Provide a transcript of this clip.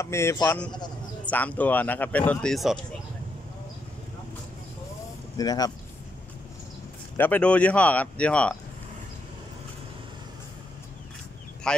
มี front 3ตัวนะครับ เป็นดนตรีสด นี่นะครับ เดี๋ยวไปดูยี่ห้อครับ ยี่ห้อ